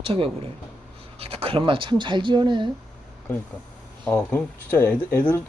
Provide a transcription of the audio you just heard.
갑자기 왜 그래? 아, 그런 말 참 잘 지어내. 그러니까. 아, 그럼 진짜 애들.